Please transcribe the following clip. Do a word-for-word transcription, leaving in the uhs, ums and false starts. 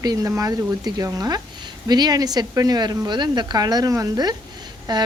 இந்த மாதிரி ஊற்றிக்கோங்க. பிரியாணி செட் பண்ணி வரும்போது இந்த கலரும் வந்து.